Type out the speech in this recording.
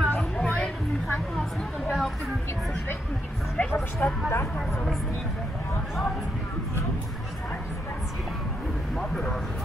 Rumheult und im Krankenhaus liegt und behauptet, ihm geht's so schlecht, ihm geht's so schlecht. Aber statt davon sowas nie.